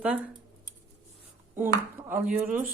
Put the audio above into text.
Da un alıyoruz.